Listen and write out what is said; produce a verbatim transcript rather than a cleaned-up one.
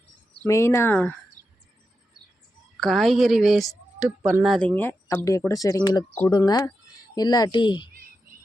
மெயினாக காய்கறி வேஸ்ட்டு பண்ணாதீங்க, அப்படியே கூட செடிங்களுக்கு கொடுங்க. இல்லாட்டி.